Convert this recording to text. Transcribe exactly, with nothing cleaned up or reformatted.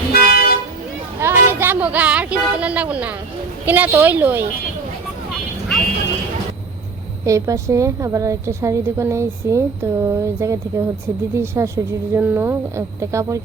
ওখানে যাবো গা, আর কিছু কিনা লাগবো না, কিনা তো ওই লই। এই পাশে আবার একটা শাড়ি দোকানে আইছি, তো এই জায়গা থেকে হচ্ছে দিদির শাশুড়ির জন্য একটা কাপড়।